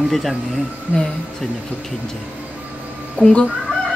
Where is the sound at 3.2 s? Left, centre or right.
Left.